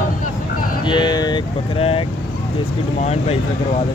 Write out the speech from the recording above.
ये एक बकरा है जिसकी डिमांड भाई से करवा।